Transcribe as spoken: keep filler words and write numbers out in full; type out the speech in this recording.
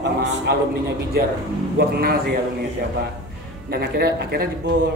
Sama alumninya Bijar. Gua kenal sih alumni siapa. Dan akhirnya akhirnya jebol.